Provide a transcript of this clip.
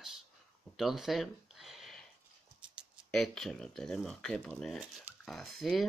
Entonces, esto lo tenemos que poner así.